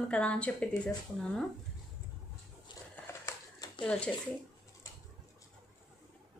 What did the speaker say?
కదా అని చెప్పి తీసేసుకున్నాను. ఇది వచ్చేసి.